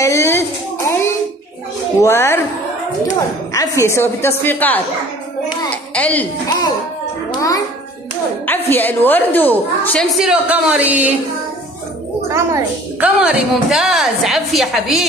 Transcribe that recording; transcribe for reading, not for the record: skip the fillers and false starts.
ال ور. عافية، سوي بالتصفيقات. ال عافية. الورد شمسي لو قمري؟ قمري. قمري، ممتاز، عافية حبيبي.